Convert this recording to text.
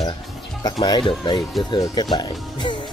Tắt máy được đây thưa các bạn.